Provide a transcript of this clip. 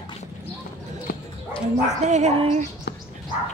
Almost there.